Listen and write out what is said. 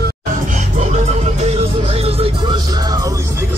Rolling on them haters, they crush now. All these niggas.